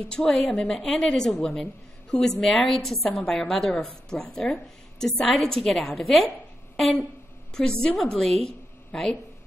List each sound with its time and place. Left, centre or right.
0.0 s a woman's voice: centre
3.1 s a woman's voice: centre
4.2 s speech: left
4.9 s a woman's voice: centre